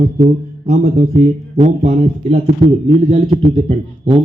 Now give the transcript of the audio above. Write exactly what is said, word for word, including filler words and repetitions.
వస్తు ఆమతోసి ఓం పానస్. ఇలా చుట్టూరు నీళ్లు జాలి చుట్టూరు తిప్పండి. ఓం.